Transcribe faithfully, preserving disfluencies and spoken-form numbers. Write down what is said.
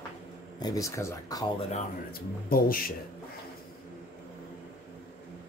Maybe it's 'cause I called it out and it's bullshit.